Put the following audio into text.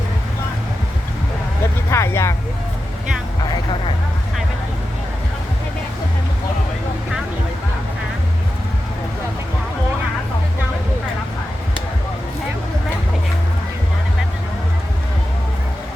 แล้วพี่ถ่ายยัง ยัง เอาให้เขาถ่าย หายไปแล้วให้แม่ขึ้นไปเมื่อกี้รองเท้าอีกนะ โทรหาสองคนไม่มีใครรับสาย แม่แม่แป๊บนึง